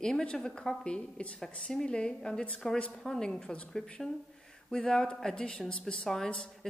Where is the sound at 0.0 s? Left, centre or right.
Centre.